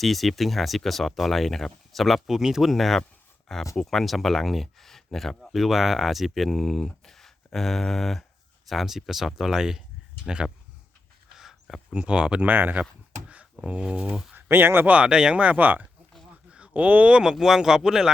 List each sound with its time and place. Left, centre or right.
0.0 s speech: centre
11.3 s a sound: centre
11.9 s speech: centre
12.4 s speech: right
12.8 s a sound: right
13.7 s speech: right
14.3 s speech: right
14.9 s speech: centre
16.5 s a sound: right
17.3 s speech: centre